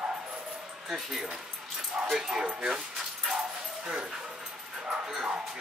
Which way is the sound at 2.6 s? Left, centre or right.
Centre.